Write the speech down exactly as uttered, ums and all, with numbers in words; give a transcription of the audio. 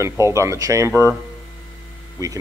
Been pulled on the chamber. We can